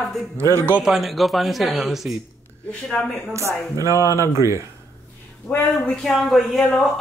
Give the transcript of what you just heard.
Well, go up on it, let me see it. You should have made me buy it. I don't want no grey. Well, we can go yellow.